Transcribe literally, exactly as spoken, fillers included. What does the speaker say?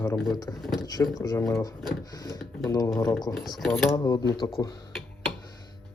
Робити точилку. Вже ми минулого року складали одну таку.